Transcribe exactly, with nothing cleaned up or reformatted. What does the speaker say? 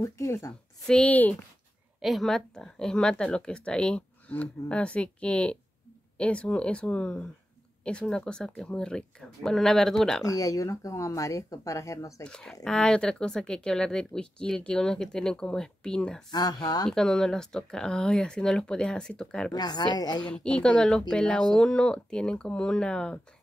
Güisquil. Sí, es mata, es mata lo que está ahí. Uh-huh. Así que es un, es un, es una cosa que es muy rica. Bueno, una verdura, ¿va? Y hay unos que son amarillos para hacer no sé qué. Hay otra cosa que hay que hablar del güisquil, que unos que tienen como espinas. Ajá. Y cuando uno los toca, ay, así no los podías así tocar, ¿verdad? Ajá, hay unos Y cuando los pela uno, tienen como una